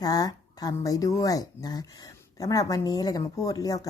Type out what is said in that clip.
คะทำไว้ด้วยนะ สำหรับวันนี้เราจะมาพูดเรื่อง